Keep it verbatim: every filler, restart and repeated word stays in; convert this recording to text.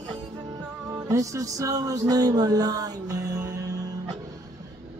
It's the summer's name a line.